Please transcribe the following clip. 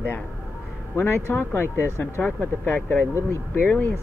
That. When I talk like this, I'm talking about the fact that I literally barely